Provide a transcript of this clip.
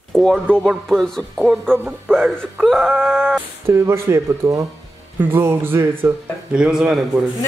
Ko dobar pesak, ko dobar pesak. Tebi je baš lijepo to, a? Glavog zeca. Je li on za mene, Boris?